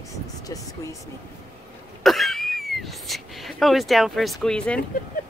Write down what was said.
Just squeeze me. Always down for a squeezing.